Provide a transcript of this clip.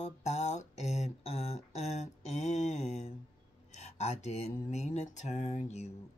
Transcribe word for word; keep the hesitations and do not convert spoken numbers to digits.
About and uh uh and I didn't mean to turn you.